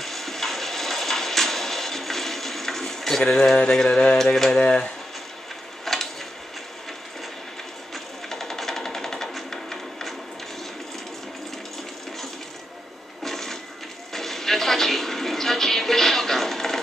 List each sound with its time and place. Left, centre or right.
0.0 s music: centre
3.5 s mantra: centre
5.9 s a sound: centre
7.9 s sewing machine: centre
13.2 s printer: centre
14.1 s a sound: centre